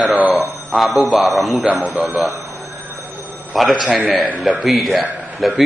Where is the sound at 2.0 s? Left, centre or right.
Centre.